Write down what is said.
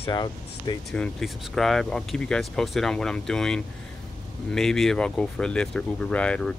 Out. Stay tuned. Please subscribe. I'll keep you guys posted on what I'm doing. Maybe if I'll go for a Lyft or Uber ride or